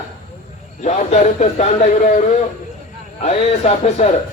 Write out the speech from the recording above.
ಜವಾಬ್ದಾರಿಯುತ ಸ್ಥಾನದಾಗಿರೋರು, IAS officer.